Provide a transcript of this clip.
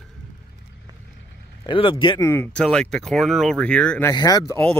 I ended up getting to like the corner over here, and I had all the